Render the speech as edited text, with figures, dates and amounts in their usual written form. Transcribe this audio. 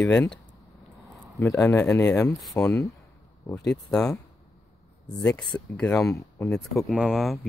Event mit einer NEM von, wo steht's da? 6 Gramm. Und jetzt gucken wir mal, wie